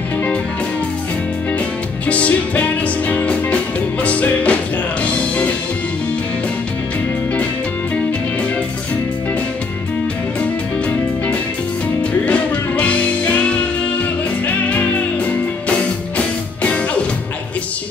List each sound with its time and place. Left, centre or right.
2.0 s music: left
12.3 s music: left
16.2 s music: left